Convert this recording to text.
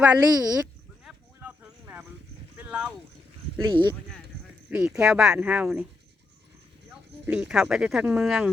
ว่าหลีก เบิ่งแน่ปุ๋ยเราถึงน่ะเป็นเหล้า หลีก หลีกแถวบ้านเฮานี่ หลีกเข้าไปแต่ทางเมือง